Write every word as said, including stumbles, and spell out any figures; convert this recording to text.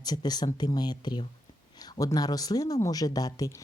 Сантиметрів. Одна рослина може дати.